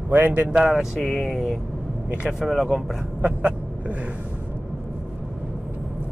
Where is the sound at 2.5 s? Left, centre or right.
Centre.